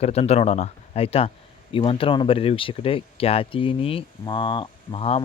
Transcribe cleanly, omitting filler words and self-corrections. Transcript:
ಅಂತ ನೋಡೋಣ, ಆಯಿತಾ? ಈ ಮಂತ್ರವನ್ನು ಬರೀರಿ ವೀಕ್ಷಕರೇ. ಖ್ಯಾತಿನಿ ಮಹಾ.